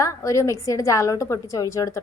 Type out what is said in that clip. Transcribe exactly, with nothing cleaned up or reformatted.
ഒരു മിക്സിയുടെ ജാറിലോട്ട് പൊട്ടിച്ചൊഴിച്ചു കൊടുത്തിട്ടുണ്ട്.